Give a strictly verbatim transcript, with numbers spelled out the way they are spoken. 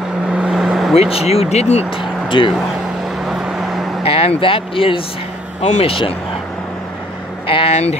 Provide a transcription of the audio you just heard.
which you didn't do. And that is omission. And